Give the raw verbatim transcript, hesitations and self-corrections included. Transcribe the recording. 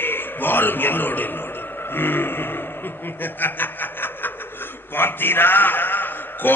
வாரும் என்னோடு. பார்த்தீரா?